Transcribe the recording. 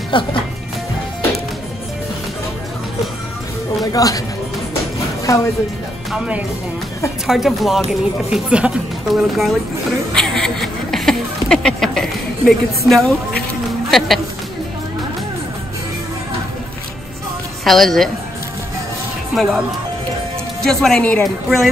Oh my God. How is it? Amazing. It's hard to vlog and eat the pizza. A little garlic powder. Make it snow. How is it? Oh my God. Just what I needed. Really.